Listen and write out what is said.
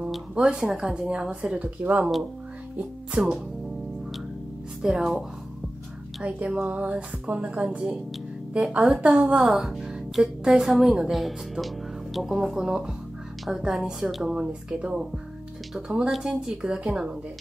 ボーイッシュな感じに合わせるときはもういっつもステラを履いてます。こんな感じで、アウターは絶対寒いのでちょっとモコモコのアウターにしようと思うんですけど、ちょっと友達ん家行くだけなので。